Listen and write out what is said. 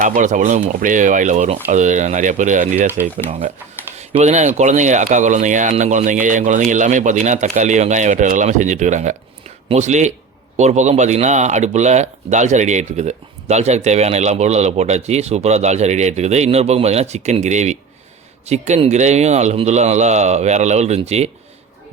சாப்பாடு சாப்பிடணும் அப்படியே வாயில் வரும். அது நிறையா பேர் நீட்டாக சேவ் பண்ணுவாங்க. இப்போ பார்த்திங்கன்னா குழந்தைங்க, அக்கா குழந்தைங்க, அண்ணன் குழந்தைங்க, என் குழந்தைங்க எல்லாமே பார்த்திங்கன்னா தக்காளி வெங்காயம் வெட்டுறது எல்லாமே செஞ்சுட்டு இருக்கிறாங்க. மோஸ்ட்லி ஒரு பக்கம் பார்த்திங்கன்னா அடுப்பில் தால்ச்சா ரெடி ஆகிட்டு இருக்குது. தால்ச்சாக்கு தேவையான எல்லா பொருளும் அதில் போட்டாச்சு. சூப்பராக தால்ச்சா ரெடி ஆகிட்டு இருக்குது. இன்னொரு பக்கம் பார்த்திங்கன்னா chicken gravy. Chicken கிரேவியும் அல்ஹம்துலில்லாஹ் நல்லா வேறு லெவல் இருந்துச்சு.